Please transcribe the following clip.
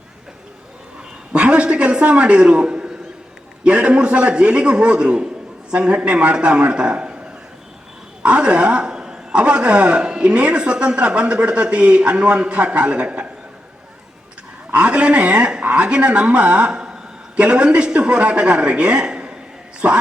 ಬಹಳಷ್ಟು ಕೆಲಸ ಮಾಡಿದರು. 2-3 ಸಲ ಜೈಲಿಗೂ ಹೋದ್ರು ಸಂಘಟನೆ ಮಾಡ್ತಾ ಮಾಡ್ತಾ. ಆದ್ರ ಅವಾಗ ಇನ್ನೇನು ಸ್ವತಂತ್ರ ಬಂದು ಬಿಡ್ತತಿ ಅನ್ನುವಂಥ ಕಾಲಘಟ್ಟ. ಆಗ್ಲೇನೆ ಆಗಿನ ನಮ್ಮ ಕೆಲವೊಂದಿಷ್ಟು ಹೋರಾಟಗಾರರಿಗೆ.